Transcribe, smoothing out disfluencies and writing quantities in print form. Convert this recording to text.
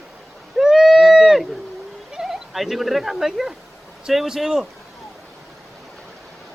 ഐച്ചക്കുട്ടിനെ കണ്ണാക്കിയ. Shave shave.